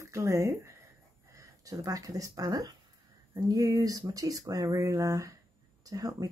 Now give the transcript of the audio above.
Glue to the back of this banner and use my T-square ruler to help me.